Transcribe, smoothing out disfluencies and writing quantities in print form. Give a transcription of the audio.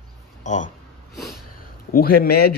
Ó. O remédio.